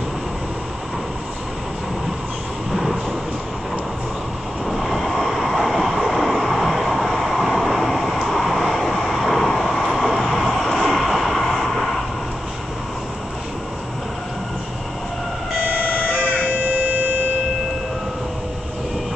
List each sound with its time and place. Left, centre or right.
2.7 s vehicle: centre
4.6 s vehicle: centre
15.6 s siren: right